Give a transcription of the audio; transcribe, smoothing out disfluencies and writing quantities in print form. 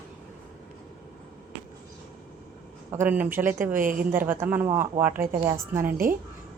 ఒక 2 నిమిషాలు అయితే వేగిన తర్వాత మనం వాటర్ అయితే వేస్తున్నానండి.